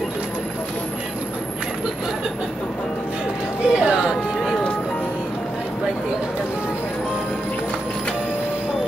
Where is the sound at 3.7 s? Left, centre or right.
Centre.